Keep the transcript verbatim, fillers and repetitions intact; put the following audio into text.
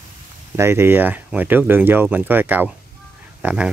Đây thì ngoài trước đường vô mình có cây cầu làm hàng.